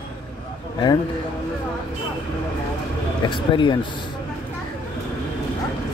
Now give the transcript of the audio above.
and experience.